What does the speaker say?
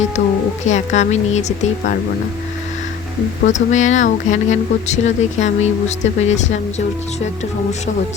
তো ওকে একা আমি নিয়ে যেতেই পারবো না। প্রথমে না ও ঘ্যান ঘ্যান করছিল দেখে আমি বুঝতে পেরেছিলাম যে ওর কিছু একটা সমস্যা হচ্ছে।